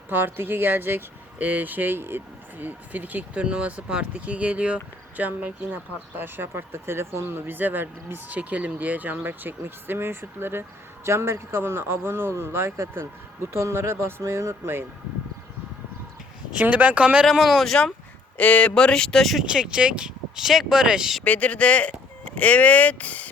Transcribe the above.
Part 2 gelecek. Free kick turnuvası part 2 geliyor. Canberk yine parkta, aşağı parkta telefonunu bize verdi. Biz çekelim diye. Canberk çekmek istemiyor şutları. Canberk'in kanalına abone olun, like atın. Butonlara basmayı unutmayın. Şimdi ben kameraman olacağım. Barış da şut çekecek. Çek Barış. Bedir de evet.